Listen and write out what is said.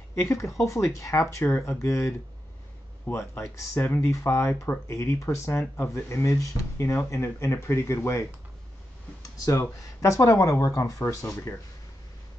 It could hopefully capture a good, what, like 75 per 80% of the image, you know, in a pretty good way. So that's what I want to work on first over here.